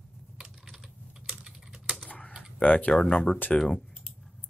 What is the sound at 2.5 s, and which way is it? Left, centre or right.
Speech, left.